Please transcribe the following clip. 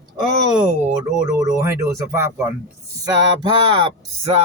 โอ้ดูดูดูให้ดูสภาพก่อน สภาพ